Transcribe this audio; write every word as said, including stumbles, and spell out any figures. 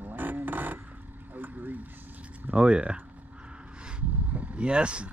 Lamb o' grease. Oh yeah. Yes.